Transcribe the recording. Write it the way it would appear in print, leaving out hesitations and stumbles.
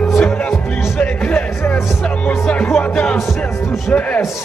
Coraz bliżej kres, samo zagłada przez duże S.